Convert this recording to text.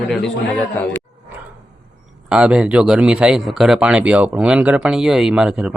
ટ્યુશનમાં જતા આવી. હા ભાઈ, જો ગરમી થાય તો ઘરે પાણી પીવા પણ હું એને ઘરે પાણી ગયો, એ મારા ઘરે.